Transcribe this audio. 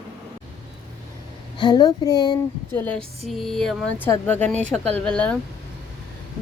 Hello friend, চলে আসছি আমার ছাদ বাগানে সকালবেলা।